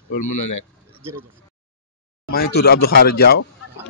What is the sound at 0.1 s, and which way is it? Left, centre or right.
Speech, left.